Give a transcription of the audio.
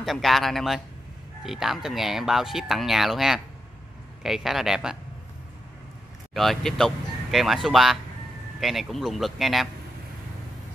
800k thôi anh em ơi. Chỉ 800 ngàn em bao ship tận nhà luôn ha. Cây khá là đẹp á. Rồi tiếp tục cây mã số 3. Cây này cũng lùng lực nha anh em.